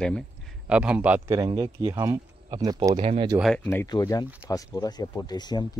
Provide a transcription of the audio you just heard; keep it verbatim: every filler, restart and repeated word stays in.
में अब हम बात करेंगे कि हम अपने पौधे में जो है नाइट्रोजन, फास्फोरस या पोटेशियम की।